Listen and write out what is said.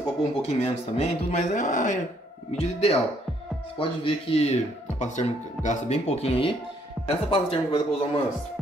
Pode pôr um pouquinho menos também, tudo, mas é a medida ideal. Você pode ver que a pasta térmica gasta bem pouquinho aí. Essa pasta térmica vai dar pra usar umas